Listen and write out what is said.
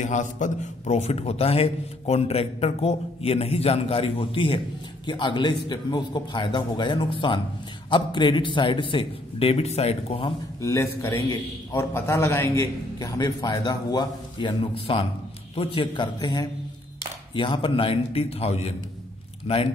संदेहास्पद प्रॉफिट होता है। कॉन्ट्रैक्टर को ये नहीं जानकारी होती है कि अगले स्टेप में उसको फायदा होगा या नुकसान। अब क्रेडिट साइड से डेबिट साइड को हम लेस करेंगे और पता लगाएंगे कि हमें फायदा हुआ या नुकसान। तो चेक करते हैं, यहाँ पर 90,000।